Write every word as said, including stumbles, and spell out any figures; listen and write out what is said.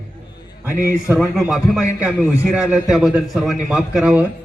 आणि सर्वांकडून माफी मागेन की आम्ही उशीर आलो, त्याबद्दल सर्वांनी माफ करावं.